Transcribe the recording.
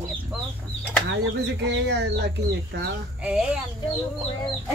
Mi esposa. Ah, yo pensé que ella es la que inyectaba. Ella no. Yo no puedo.